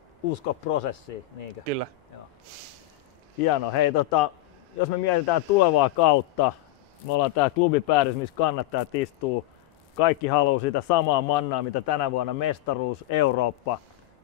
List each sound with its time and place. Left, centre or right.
0.3 s speech: left
1.7 s speech: right
3.4 s a man's voice: left